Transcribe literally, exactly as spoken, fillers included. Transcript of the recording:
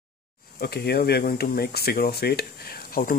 Okay, here we are going to make figure of eight. How to